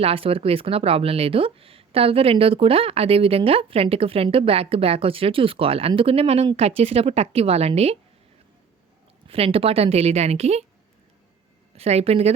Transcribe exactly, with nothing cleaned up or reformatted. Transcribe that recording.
Last వరకు వేసుకున్న problem లేదు. తర్వాత రెండోది కూడా అదే విధంగా ఫ్రంట్కి front, back back వచ్చేటట్టు చూసుకోవాలి. అందుకనే మనం కట్ చేసేటప్పుడు టక్ ఇవ్వాలండి, ఫ్రంట్ పార్ట్ అని తెలియడానికి. సో అయిపోయింది కదా.